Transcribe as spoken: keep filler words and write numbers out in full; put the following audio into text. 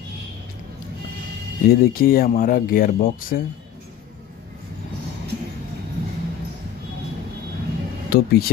ये देखिए, ये हमारा गियर बॉक्स है। तो पीछे।